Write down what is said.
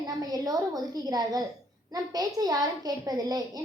நம்மை எல்லோரும் ஒதுக்குகிறார்கள். நம் பேச்சை யாரும் கேட்பதில்லை.